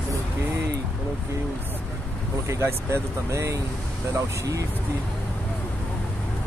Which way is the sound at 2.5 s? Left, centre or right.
Right.